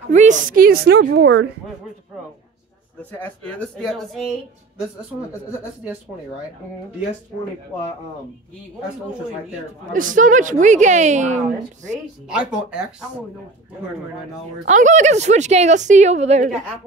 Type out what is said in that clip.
Wii Ski and Snowboard. Where's the Pro? This one, that's the S20, right? Mm-hmm. The S20 S Ultra's right there. There's so much Wii games. Wow, that's crazy. iPhone X, $229. I'm gonna get the Switch games. I'll see you over there.